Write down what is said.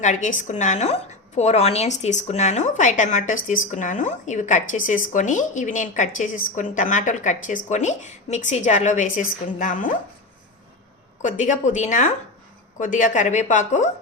కడిగేసుకున్నాను. 4 onions తీసుకున్నాను, 5 tomatoes తీసుకున్నాను. ఇవి కట్ చేసేసుకొని, ఇవి నేను కట్ చేసేసుకొని టమాటోలు కట్ చేసుకొని మిక్సీ జార్లో వేసేసుకుందాము. కొద్దిగా పుదీనా, కొద్దిగా కరివేపాకు.